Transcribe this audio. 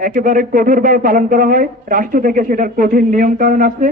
একেবারে কঠোরভাবে পালন করা হয়। রাষ্ট্র থেকে সেটার কঠিন নিয়ম কানুন আছে।